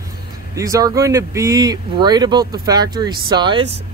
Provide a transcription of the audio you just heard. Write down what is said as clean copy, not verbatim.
These are going to be right about the factory size.